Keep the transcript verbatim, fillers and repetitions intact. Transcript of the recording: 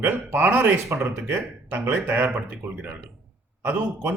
பணம் ரைஸ் பண்றதுக்கு தங்களை தயார்படுத்திக் கொள்கிறார்கள். அதுவும் கொஞ்சம்.